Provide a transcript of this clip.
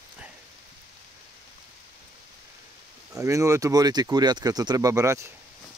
A minule tu boli tie kuriatka, to treba brať.